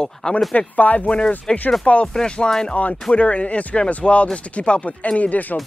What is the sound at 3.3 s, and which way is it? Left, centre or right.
Speech, left.